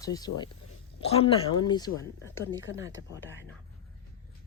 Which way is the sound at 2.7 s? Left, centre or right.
Left.